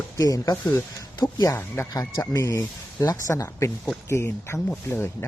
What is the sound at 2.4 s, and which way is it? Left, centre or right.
Speech, left.